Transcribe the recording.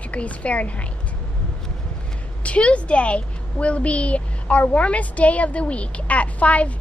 Degrees Fahrenheit. Tuesday will be our warmest day of the week at 5